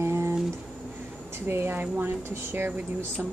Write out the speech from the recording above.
And today I wanted to share with you some